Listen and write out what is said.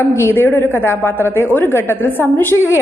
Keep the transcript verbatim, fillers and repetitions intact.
ഗീതയുടെ ഒരു കഥാപാത്രത്തെ ഒരു ഘട്ടത്തിൽ സംരക്ഷിക്കുകയാണ്.